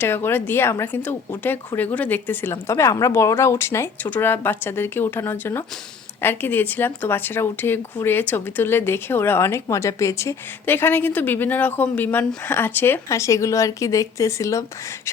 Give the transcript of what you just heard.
টাকা করে দিয়ে আমরা কিন্তু উঠে ঘুরে ঘুরে দেখতেছিলাম। তবে আমরা বড়রা উঠি নাই, ছোটরা বাচ্চাদেরকে উঠানোর জন্য আর কি দিয়েছিলাম। তো বাচ্চারা উঠে ঘুরে ছবি তুলে দেখে ওরা অনেক মজা পেয়েছে। তো এখানে কিন্তু বিভিন্ন রকম বিমান আছে আর সেগুলো আর কি দেখতেছিল।